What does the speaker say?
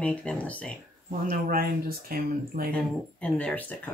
Make them the same. Well, no, Ryan just came and laid him. And there's the